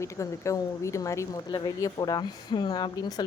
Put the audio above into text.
வீட்டுக்கு வந்திருக்க, உன் வீடு மாதிரி முதல்ல வெளியே போடா அப்படின்னு சொல்லி.